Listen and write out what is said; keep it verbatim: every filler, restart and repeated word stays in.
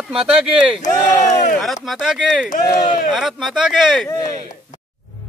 माता की, भारत माता की, भारत माता की।